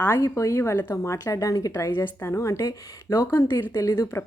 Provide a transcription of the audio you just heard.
ఆగిపోయి వాళ్ళతో మాట్లాడడానికి ట్రై చేస్తాను. అంటే లోకం తీరు తెలీదు.